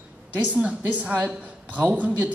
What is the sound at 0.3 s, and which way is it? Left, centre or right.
A woman's voice, centre.